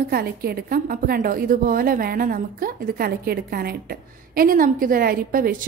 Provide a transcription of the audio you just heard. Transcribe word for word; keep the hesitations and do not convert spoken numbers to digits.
കലക്കിയെടുക്കാം. അപ്പോൾ കണ്ടോ, ഇതുപോലെ വേണം നമുക്ക് ഇത് കലക്കിയെടുക്കാനായിട്ട്. ഇനി നമുക്കിതൊരു അരിപ്പ വെച്ച്.